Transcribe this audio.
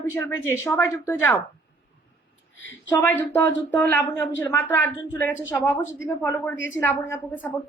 Official পেজে সবাই যুক্ত হয়ে যাও, সবাই যুক্ত হও, যুক্ত হও। লাবণী অফিসিয়াল মাত্র 8 জন চলে গেছে, সব অবশ্যই দিবে ফলো করে দিয়েছি, লাবণী আপুকে সাপোর্ট।